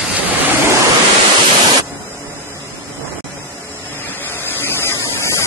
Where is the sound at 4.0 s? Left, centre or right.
Left.